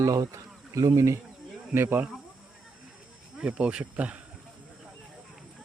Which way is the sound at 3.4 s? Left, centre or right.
Centre.